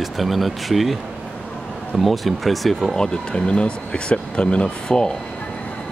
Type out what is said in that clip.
Is Terminal 3, the most impressive of all the terminals except Terminal 4.